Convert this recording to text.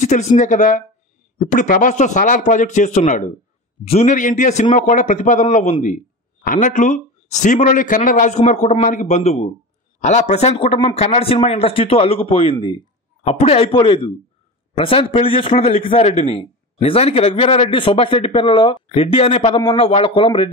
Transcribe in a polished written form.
తెలిసిందే కదా. ఇప్పుడు ప్రభాస్తో సలార్ ప్రాజెక్ట్ చేస్తున్నాడు. జూనియర్ ఎన్టీఆర్ సినిమా కూడా ప్రతిపాదనలో ఉంది. అన్నట్లు శ్రీమురళి కన్నడ రాజ్ కుమార్ కుటుంబానికి బంధువు. అలా ప్రశాంత్ కుటుంబం కన్నడ సినిమా ఇండస్ట్రీతో అల్లుకుపోయింది. అప్పుడే అయిపోలేదు. ప్రశాంత్ పెళ్లి చేసుకున్నది లిఖితారెడ్డిని. నిజానికి రఘువీరారెడ్డి, సుభాష్ రెడ్డి పేర్లలో రెడ్డి అనే పదం ఉన్న వాళ్ళ కులం రెడ్డి.